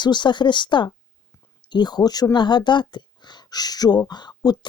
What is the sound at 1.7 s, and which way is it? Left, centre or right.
Speech, left.